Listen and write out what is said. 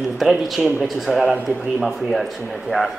Il 3 dicembre ci sarà l'anteprima qui al Cineteatro.